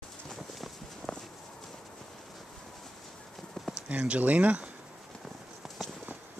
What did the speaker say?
Angelina.